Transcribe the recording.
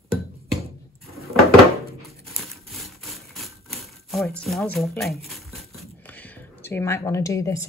Oh, it smells lovely. So you might want to do this